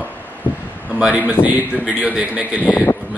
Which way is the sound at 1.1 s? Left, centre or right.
Right.